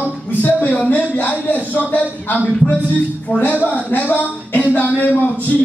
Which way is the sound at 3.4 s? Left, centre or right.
Left.